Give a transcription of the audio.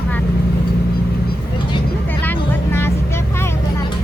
อัน แต่ล่างเบิดนาสิแก้ไพ่ตัวนั้น